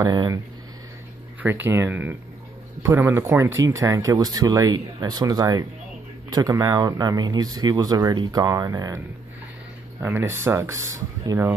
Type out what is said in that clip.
And freaking put him in the quarantine tank, it was too late. As soon as I took him out, I mean, he was already gone, and I mean, it sucks, you know.